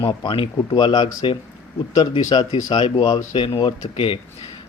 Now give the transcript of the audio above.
પાણી ખૂટવા લાગશે. ઉત્તર દિશાથી સાહેબો આવશે એનો અર્થ કે